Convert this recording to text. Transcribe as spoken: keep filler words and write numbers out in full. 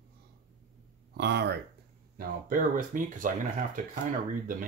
All right, now bear with me because I'm gonna have to kind of read the